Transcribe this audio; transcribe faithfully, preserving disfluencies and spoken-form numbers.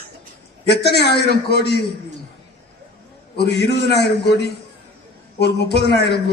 எத்தனை ஆயிரம் கோடி? ஒரு இருபதனாயிரம் கோடி, ஒரு முப்பதனாயிரம்.